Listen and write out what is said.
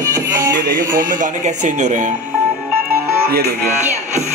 ये देखिए फ़ोन में गाने कैसे चेंज हो रहे हैं, ये देखिए।